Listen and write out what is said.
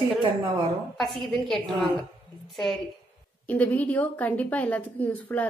தன்மை வரும். பசிக்குதுன்னு கேட்டுருவாங்க. சரி, இந்த வீடியோ கண்டிப்பாக எல்லாத்துக்கும் யூஸ்ஃபுல்லாக.